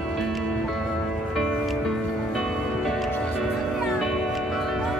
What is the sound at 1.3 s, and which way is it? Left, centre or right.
Music, centre.